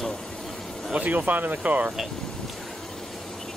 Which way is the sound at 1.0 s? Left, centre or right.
Right.